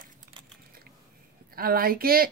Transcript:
I like it.